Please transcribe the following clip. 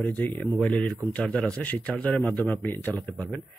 যে মোবাইলের এরকম চার্জার আছে সেই চার্জারের মাধ্যমে আপনি চালাতে পারবেন।